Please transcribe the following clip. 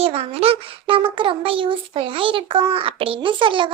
வாங்கினா நமக்கு ரொம்ப யூஸ்ஃபுல்லா இருக்கும் அப்படின்னு சொல்லுவா.